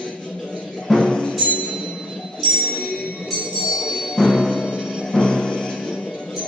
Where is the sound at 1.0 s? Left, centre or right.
Left.